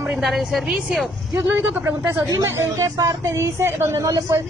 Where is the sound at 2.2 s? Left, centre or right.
Right.